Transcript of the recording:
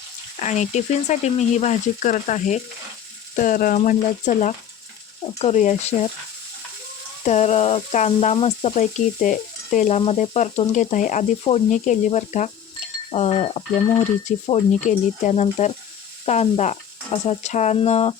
आणि टिफिनसाठी मी ही भाजी करत आहे. तर म्हणलं चला करूया शेअर. तर कांदा मस्तपैकी इथे तेलामध्ये परतून घेत आहे. आधी फोडणी केली बरं का, आपल्या मोहरीची फोडणी केली. त्यानंतर कांदा असा छान.